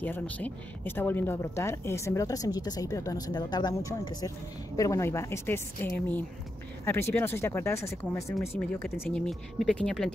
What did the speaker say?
Tierra, no sé. Está volviendo a brotar. Sembré otras semillitas ahí, pero todavía no se han dado. Tarda mucho en crecer. Pero bueno, ahí va. Este es mi... Al principio, no sé si te acuerdas, hace como más de un mes y medio que te enseñé mi pequeña plantita.